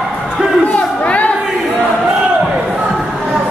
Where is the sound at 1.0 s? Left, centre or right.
Left.